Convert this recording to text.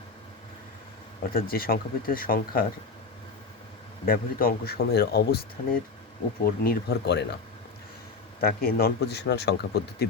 অর্থাৎ যে সংখ্যা পদ্ধতির সংখ্যার ব্যবহৃত অঙ্কসমূহের অবস্থানের উপর নির্ভর করে না, তাকে নন পজিশনাল সংখ্যা পদ্ধতি।